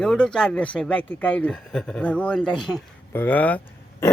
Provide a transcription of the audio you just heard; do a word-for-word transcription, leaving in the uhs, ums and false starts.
एवढंच अभ्यास आहे, बाकी काही नाही. भगवंत आहे. बघा.